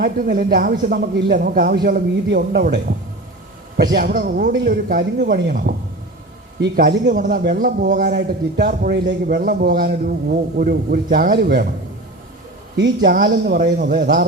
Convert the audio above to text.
മാറ്റുന്നില്ല, എന്റെ ആവശ്യം നമുക്കില്ല. നമുക്ക് ആവശ്യമുള്ള വീതി ഉണ്ടവിടെ. പക്ഷേ അവിടെ റോഡിൽ ഒരു കലുങ്ക് പണിയണം. ഈ കലുങ്ക് പണിതാൽ വെള്ളം പോകാനായിട്ട് ചിറ്റാർ പുഴയിലേക്ക് വെള്ളം പോകാനൊരു ഒരു ചാല് വേണം. ഈ ചാലെന്ന് പറയുന്നത് യഥാർത്ഥ